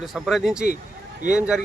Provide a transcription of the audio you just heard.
సంప్రదించి ఏం జరిగింది.